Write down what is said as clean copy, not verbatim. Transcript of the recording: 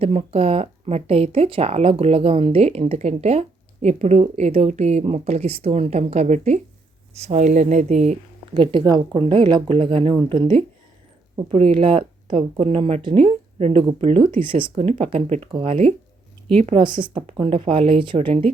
మొక్క మట్టి అయితే చాలా గుల్లగా ఉంది, ఎందుకంటే ఎప్పుడు ఏదో ఒకటి మొక్కలకి ఇస్తూ ఉంటాం కాబట్టి సాయిల్ అనేది గట్టిగా అవ్వకుండా ఇలా గుల్లగానే ఉంటుంది. ఇప్పుడు ఇలా తవ్వుకున్న మట్టిని 2 గుప్పిళ్ళు తీసేసుకొని పక్కన పెట్టుకోవాలి. ఈ ప్రాసెస్ తప్పకుండా ఫాలో అయ్యి చూడండి.